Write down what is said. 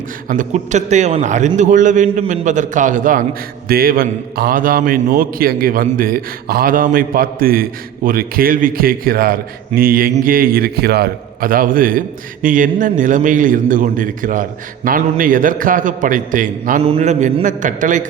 அந்த குற்றத்தை அவன் அறிந்து கொள்ள வேண்டும் என்பதற்காக தான் தேவன் ஆதாமை நோக்கி அங்கே வந்து ஆதாமை பார்த்து ஒரு கேள்வி கேட்கிறார், நீ எங்கே இருக்கிறார்? அதாவது நீ என்ன நிலைமையில் இருந்து கொண்டிருக்கிறார்? நான் உன்னை எதற்காக படைத்தேன்? நான் உன்னிடம் என்ன கட்டளை?